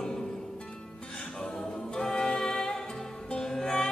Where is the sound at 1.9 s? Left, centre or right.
Centre.